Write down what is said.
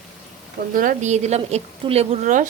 বন্ধুরা, দিয়ে দিলাম একটু লেবুর রস।